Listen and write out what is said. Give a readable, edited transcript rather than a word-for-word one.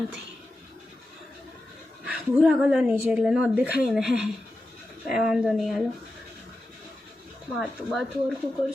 નથી. ભૂરા કલરની છે એટલે ન દેખાય ને. કઈ વાંધો નહીં, હાલો. માથું બાથું હરખું કરશું.